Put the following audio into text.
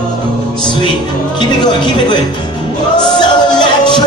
Sweet. Keep it going, keep it going. So electric.